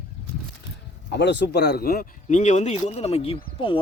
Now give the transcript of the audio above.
அவ்வளோ சூப்பராக இருக்கும். நீங்கள் வந்து இது வந்து நம்ம இப்போ.